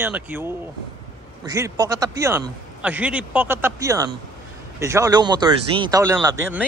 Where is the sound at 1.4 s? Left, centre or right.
Centre.